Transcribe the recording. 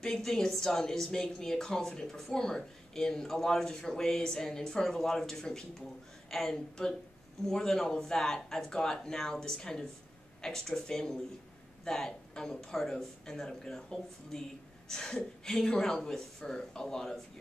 Big thing it's done is make me a confident performer in a lot of different ways and in front of a lot of different people. But more than all of that, I've got now this kind of extra family that I'm a part of and that I'm gonna hopefully hang around with for a lot of years.